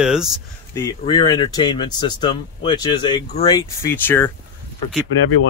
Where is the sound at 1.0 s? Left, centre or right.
Centre.